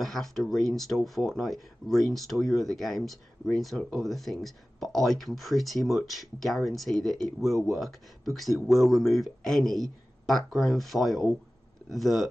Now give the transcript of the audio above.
Have to reinstall Fortnite, reinstall your other games, reinstall other things, but I can pretty much guarantee that it will work because it will remove any background file that